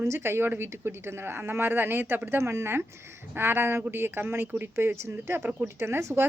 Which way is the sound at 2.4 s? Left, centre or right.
Right.